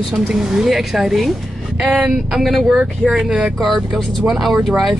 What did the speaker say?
Something really exciting. And I'm gonna work here in the car because it's 1 hour drive.